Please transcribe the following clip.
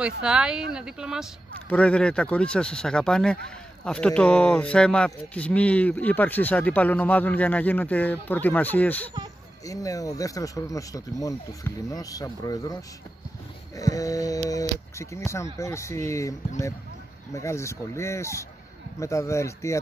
Βοηθάει, είναι δίπλα μας. Πρόεδρε, τα κορίτσια σας αγαπάνε. Αυτό το θέμα της μη ύπαρξης αντίπαλων ομάδων για να γίνονται προετοιμασίες. Είναι ο δεύτερος χρόνος στο τιμόνι του Φιλίνος, σαν πρόεδρος. Ξεκινήσαμε πέρσι με μεγάλες δυσκολίες, με τα δελτία.